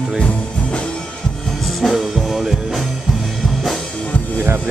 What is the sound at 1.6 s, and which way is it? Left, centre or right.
Music, centre.